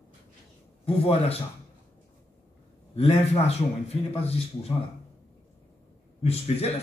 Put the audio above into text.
Pouvwar dasa. Linflasion, inn fini depas 10 % la. Nou ti pe dir.